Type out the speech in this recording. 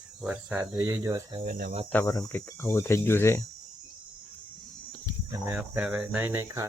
વરસાદ વહી ગયો છે હવે ને વાતાવરણ કંઈક આવું થઈ ગયું છે. અને આપણે હવે નાઈ નાખ્યા.